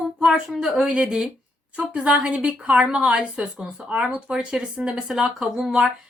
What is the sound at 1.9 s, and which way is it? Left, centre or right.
A woman's voice, right.